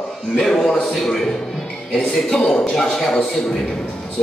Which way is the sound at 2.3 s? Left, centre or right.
Centre.